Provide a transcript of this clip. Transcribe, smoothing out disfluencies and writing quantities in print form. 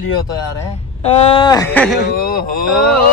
लियो तो यार है। ओहो।